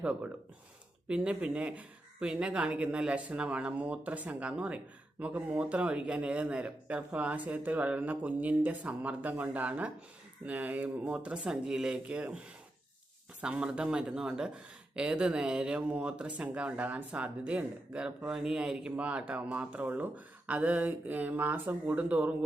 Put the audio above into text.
അനുഭവപ്പെടും. പിന്നെ പിന്നെ പിന്നെ കാണിക്കുന്ന ലക്ഷണമാണ് മൂത്രശങ്ക എന്ന് പറയും. നമുക്ക് മൂത്രം ഒഴിക്കാൻ ഏത് നേരം ഗർഭാശയത്തിൽ വളരുന്ന കുഞ്ഞിൻ്റെ സമ്മർദ്ദം കൊണ്ടാണ് ഈ മൂത്രസഞ്ചിയിലേക്ക് സമ്മർദ്ദം വരുന്നതുകൊണ്ട് ഏത് നേരവും മൂത്രശങ്ക ഉണ്ടാകാൻ സാധ്യതയുണ്ട്. ഗർഭിണിയായിരിക്കുമ്പോൾ ആട്ടോ മാത്രമേ ഉള്ളൂ. അത് മാസം കൂടുന്തോറും.